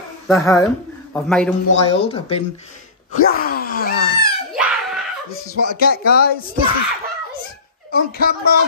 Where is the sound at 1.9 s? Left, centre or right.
Left.